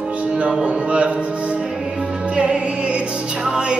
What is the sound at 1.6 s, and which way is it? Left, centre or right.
Music, right.